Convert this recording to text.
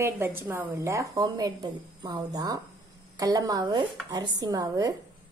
பஜ்ஜி மாவு இல்லை, ஹோம்மேட் மாவு தான். கடல மாவு, அரிசி மாவு.